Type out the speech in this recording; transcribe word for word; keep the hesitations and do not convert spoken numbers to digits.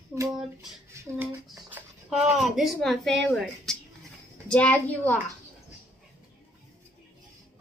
What next? Oh, this is my favorite. Jaguar.